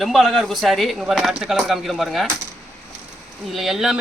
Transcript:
ரொம்ப அழகாக இருக்கும் சாரி. இங்கே பாருங்கள், அடுத்த கலர் காமிக்கிறோம் பாருங்கள். இதில் எல்லாமே.